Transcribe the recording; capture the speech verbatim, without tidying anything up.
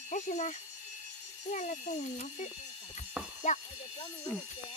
Cái gì mà? Bây giờ là tôi nó. Dạ.